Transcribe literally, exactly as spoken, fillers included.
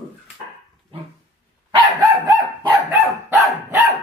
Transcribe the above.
(no speech)